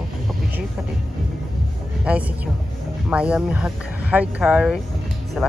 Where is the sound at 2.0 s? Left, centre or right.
Centre.